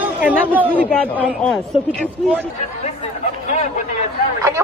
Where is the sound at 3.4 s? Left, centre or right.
Left.